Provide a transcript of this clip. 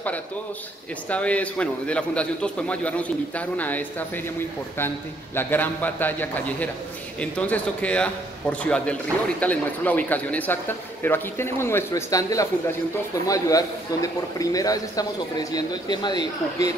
Para todos, esta vez, bueno, de la Fundación Todos Podemos Ayudar nos invitaron a esta feria muy importante, la Gran Batalla Callejera. Entonces esto queda por Ciudad del Río, ahorita les muestro la ubicación exacta, pero aquí tenemos nuestro stand de la Fundación Todos Podemos Ayudar, donde por primera vez estamos ofreciendo el tema de juguetes.